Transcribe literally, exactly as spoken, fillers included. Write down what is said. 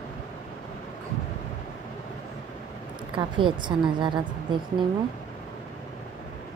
काफ़ी अच्छा नज़ारा था देखने में।